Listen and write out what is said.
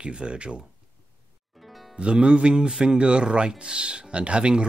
You, Virgil. The moving finger writes, and having